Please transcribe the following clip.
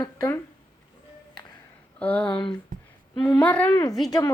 Unuttum. Umarım videomu